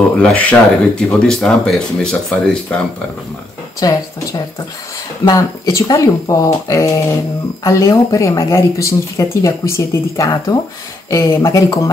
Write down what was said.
Lasciare quel tipo di stampa e si è messo a fare di stampa normale. Certo, certo. Ma ci parli un po' alle opere magari più significative a cui si è dedicato, magari con